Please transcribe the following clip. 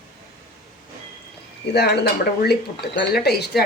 ഇതാണ് നമ്മുടെ ഉള്ളിപ്പുട്ട്. നല്ല ടേസ്റ്റാണ്.